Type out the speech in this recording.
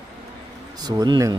01